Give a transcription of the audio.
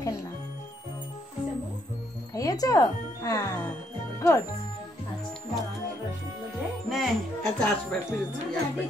খেলনা খাইয়েছো? হ্যাঁ, গুড। আচ্ছা, দাঁড়াও, আমি এবার। নে, কাছে আসবে, ফিরে আসবে।